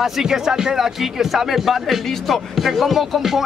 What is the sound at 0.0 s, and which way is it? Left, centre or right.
Speech, centre.